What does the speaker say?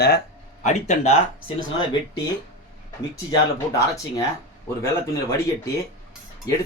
அடித்தண்டா சின்ன சின்னதாக வெட்டி மிக்சி ஜாரில் போட்டு அரைச்சிங்க. ஒரு வெள்ளை துணியில் வடிகட்டி எடுத்து.